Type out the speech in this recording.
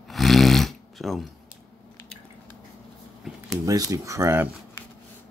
So, it's basically crab.